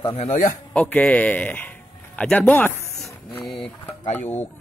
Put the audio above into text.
Handle ya. Oke. Ajar bos. Ini kayu.